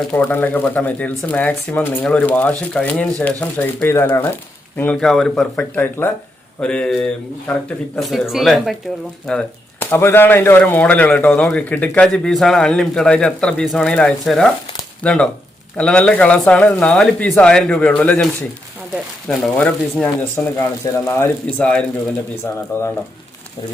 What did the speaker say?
കോട്ടണിലൊക്കെ പെട്ട materials maximum നിങ്ങളൊരു wash കഴിഞ്ഞതിന് ശേഷം ഷേപ്പ് ചെയ്താലാണ് നിങ്ങൾക്ക് ആ ഒരു പെർഫെക്റ്റ് ആയിട്ടുള്ള ഒരു കറക്റ്റ് ഫിറ്റ്നസ് വരുള്ളൂ, അല്ലേ? ചെയ്യാൻ പറ്റുള്ളൂ. അതെ. അപ്പോൾ ഇതാണ് അതിന്റെ ഓരോ മോഡലുകൾ കേട്ടോ. നോക്ക്, കിടുക്കാച്ചി പീസാണ്. അൺലിമിറ്റഡ് ആയിട്ട് എത്ര പീസ് വേണമെങ്കിലും അയച്ചു തരാം. ഇതുണ്ടോ, നല്ല നല്ല കളേഴ്സാണ്. നാല് പീസ് 1000 രൂപയുള്ളൂ, അല്ലേ ജംഷി? അതെ. ഇതുണ്ടോ, ഓരോ പീസ് ഞാൻ ജസ്റ്റ് ഒന്ന് കാണിച്ചു തരാം. നാല് പീസ് 1000 രൂപന്റെ പീസാണ് കേട്ടോ. അതാണ്ടോ ഒരു.